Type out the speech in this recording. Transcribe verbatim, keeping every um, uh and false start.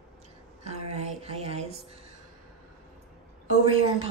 All right, hi guys. Over here in